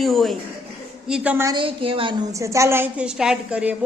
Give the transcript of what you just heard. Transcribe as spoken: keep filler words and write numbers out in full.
હોય એ તમારે કહેવાનું છે. ચાલો, અહીંથી સ્ટાર્ટ કરીએ.